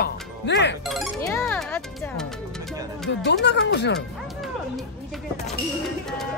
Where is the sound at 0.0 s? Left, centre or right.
Left.